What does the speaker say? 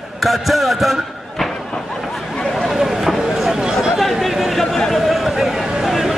Katiere ata.